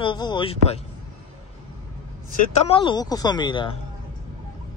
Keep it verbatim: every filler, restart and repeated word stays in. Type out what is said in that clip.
Novo hoje, pai. Você tá maluco, família.